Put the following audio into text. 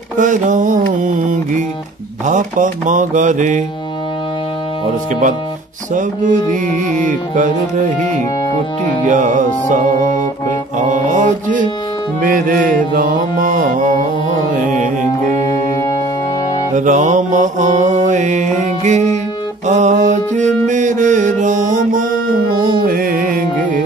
कराऊंगी, धापा मागा रे। और उसके बाद सबरी कर रही कुटिया साफ, आज मेरे राम आएंगे, राम आएंगे, आज मेरे राम आएंगे।